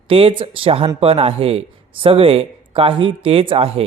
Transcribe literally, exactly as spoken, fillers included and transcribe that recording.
तेच शहाणपण आहे. सगळे काही तेच आहे.